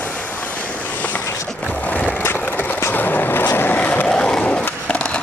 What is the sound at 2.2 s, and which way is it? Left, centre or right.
Skateboard, left.